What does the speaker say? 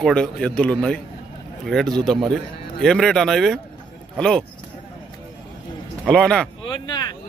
కోడి ఎద్దులు ఉన్నాయి. రేటు చూద్దాం మరి. ఏం రేట్ అన్న ఇవి? హలో హలో అన్నా.